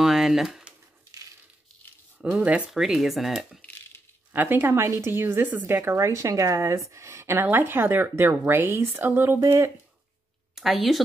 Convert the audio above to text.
On, ooh, that's pretty, isn't it? I think I might need to use this as decoration, guys. And I like how they're raised a little bit. I usually